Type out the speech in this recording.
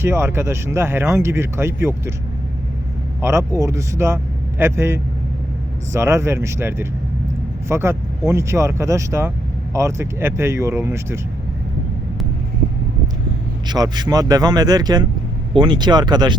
Arkadaşında herhangi bir kayıp yoktur. Arap ordusu da epey zarar vermişlerdir. Fakat 12 arkadaş da artık epey yorulmuştur. Çarpışma devam ederken 12 arkadaş.